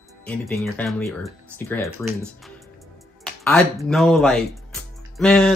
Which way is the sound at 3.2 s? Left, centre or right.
Centre.